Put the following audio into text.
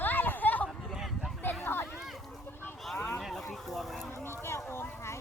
จับแน่นๆจับ เด็ดรออยู่ แน่นๆแล้วพลิกตัวมา มีแก้วโอมขาย